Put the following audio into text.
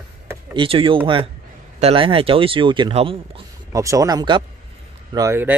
Isuzu ha, tay lái hai chấu Isuzu truyền thống, hộp số 5 cấp. Rồi đây.